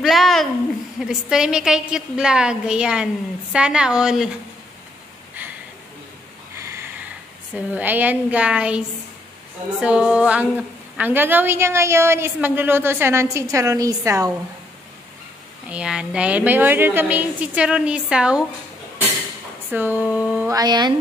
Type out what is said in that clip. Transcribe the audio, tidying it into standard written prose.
Vlog. Risto ni Mikay Cute Vlog. Ayan. Sana all. So, ayan guys. So, ang gagawin niya ngayon is magluluto siya ng chicharon isaw. Ayan. Dahil may order kaming chicharon isaw. So, ayan.